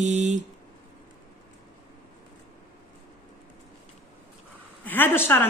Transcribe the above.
هذا الشارة.